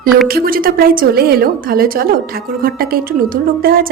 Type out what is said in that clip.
লক্ষ্মী পুজো তো প্রায় চলে এলো, তাহলে চলো ঠাকুর ঘরটাকে একটু নতুন রূপ দেওয়া।